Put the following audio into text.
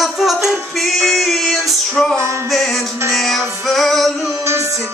I thought that being strong meant never losing.